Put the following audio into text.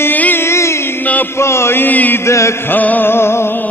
না পাই দেখা।